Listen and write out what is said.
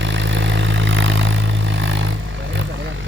(no speech)